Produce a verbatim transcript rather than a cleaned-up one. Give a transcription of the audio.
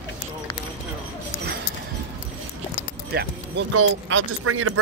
Yeah, we'll go. I'll just bring you to.